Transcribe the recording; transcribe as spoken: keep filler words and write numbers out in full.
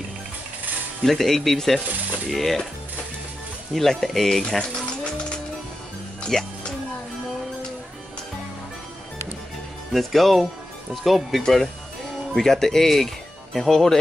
You like the egg, baby Steph? Yeah. You like the egg, huh? Yeah. Let's go. Let's go, big brother. We got the egg. And hold, hold the